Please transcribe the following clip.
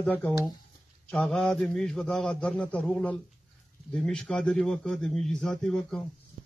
ادا کوم چې هغه د میش به دغه درنه ته روغلل، د میش قدر یې وکړ، د میش عزت یې وکړ.